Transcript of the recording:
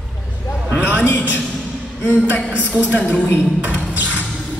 A nič. Tak skús ten druhý.